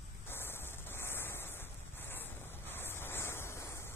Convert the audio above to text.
(no speech)